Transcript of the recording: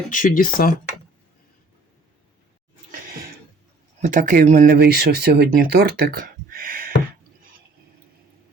Чудеса. Отакий в мене вийшов сьогодні тортик.